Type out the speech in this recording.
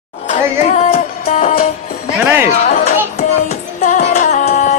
ନାଇଁ।